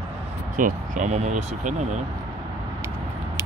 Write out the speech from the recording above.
So, schauen wir mal, was sie können, oder?